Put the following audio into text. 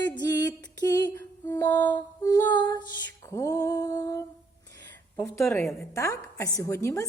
Дітки, молочко. Повторили, так? А сьогодні ми